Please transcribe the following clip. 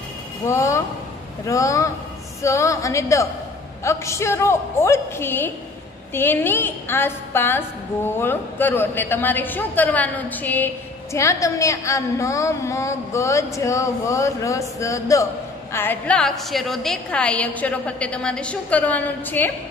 વ, ર, સ અને દ અક્ષરો ઓળખી તેની આસપાસ ગોળ કરો. એટલે તમારે શું કરવાનું છે? જ્યાં તમને આ ન, મ, ગ, જ, વ, ર, સ, દ આ આટલા અક્ષરો દેખાય, એ અક્ષરો ફરતે તમારે શું કરવાનું છે?